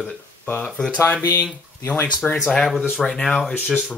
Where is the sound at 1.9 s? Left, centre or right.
Left.